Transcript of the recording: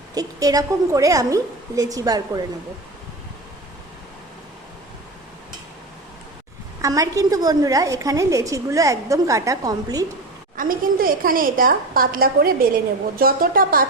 ঠিক এরকম করে আমি লেচি বার করে নেব। আমার কিন্তু বন্ধুরা এখানে লেচিগুলো একদম কাটা কমপ্লিট। আমি কিন্তু এখানে এটা পাতলা করে বেলে নেব। যতটা